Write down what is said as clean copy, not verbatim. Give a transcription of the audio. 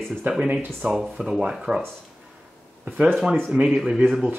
That we need to solve for the white cross. The first one is immediately visible.